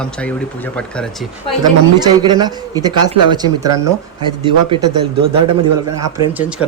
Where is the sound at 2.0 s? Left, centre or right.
Centre.